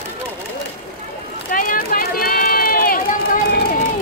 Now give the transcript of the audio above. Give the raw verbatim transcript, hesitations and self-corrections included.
Sayang Fadil.